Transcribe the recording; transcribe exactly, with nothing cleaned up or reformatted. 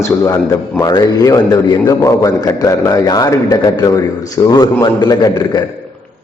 சொல்லுவார். அந்த மழையிலே வந்தவர் எங்கப்பா உட்காந்து கட்டுறாருன்னா யாருக்கிட்ட கட்டுறவர்? இவர் சிவபெருமான்ல கட்டிருக்காரு.